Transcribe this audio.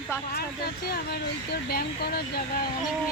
বাচ্চাদের আছে, আবার ওই তোর ব্যায়াম করার জায়গা অনেক।